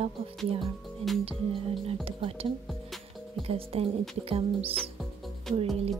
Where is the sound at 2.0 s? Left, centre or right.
Right.